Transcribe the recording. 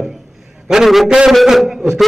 కానీ ఒకే ఒక్క.